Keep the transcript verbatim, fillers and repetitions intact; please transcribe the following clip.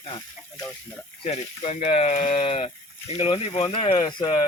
ஆ. சரி, இப்போ எங்கள் எங்கள் வந்து இப்போ வந்து ச-